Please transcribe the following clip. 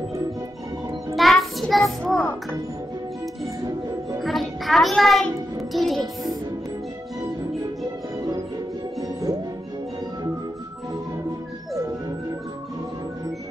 That's to the fork. How do I do this?